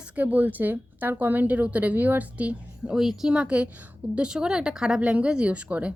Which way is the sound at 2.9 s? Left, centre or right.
Centre.